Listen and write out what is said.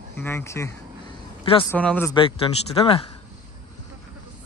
İnan ki biraz sonra alırız belki dönüştü, değil mi?